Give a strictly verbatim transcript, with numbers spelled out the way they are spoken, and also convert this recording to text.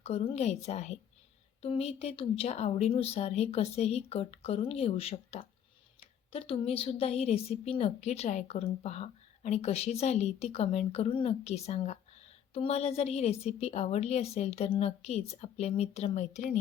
करून घ्यायचा आहे. तुम्ही ते तुमच्या आवडीनुसार हे कसेही कट करून घेऊ शकता. तर तुम्हीसुद्धा ही रेसिपी नक्की ट्राय करून पहा आणि कशी झाली ती कमेंट करून नक्की सांगा. तुम्हाला जर ही रेसिपी आवडली असेल तर नक्कीच आपले मित्रमैत्रिणी.